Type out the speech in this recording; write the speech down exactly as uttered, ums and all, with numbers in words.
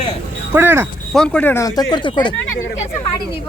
ಕೊಡಿ ಅಣ್ಣ, ಫೋನ್ ಕೊಡಿ ಅಣ್ಣ, ನಾನು ತೆಕ್ಕೊಡ್ತೀವಿ, ಕೊಡಿ. ಕೆಲಸ ಮಾಡಿ ನೀವು.